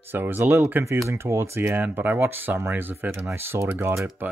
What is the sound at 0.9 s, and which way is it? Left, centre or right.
Speech, right.